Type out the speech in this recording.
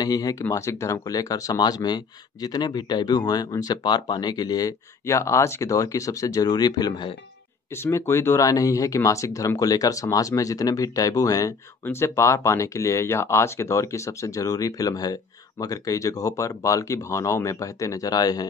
नहीं है कि मासिक धर्म को लेकर समाज में जितने भी टैबू हैं उनसे पार पाने के लिए यह आज के दौर की सबसे ज़रूरी फिल्म है। इसमें कोई दो राय नहीं है कि मासिक धर्म को लेकर समाज में जितने भी टैबू हैं उनसे पार पाने के लिए यह आज के दौर की सबसे ज़रूरी फिल्म है। मगर कई जगहों पर बालकी भावनाओं में बहते नजर आए हैं।